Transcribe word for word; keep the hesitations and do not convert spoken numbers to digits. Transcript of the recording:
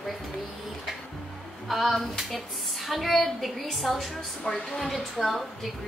Number three. Um, it's one hundred degrees Celsius or two hundred twelve degrees.